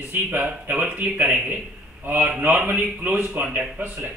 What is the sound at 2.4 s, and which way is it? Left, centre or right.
Speech, right.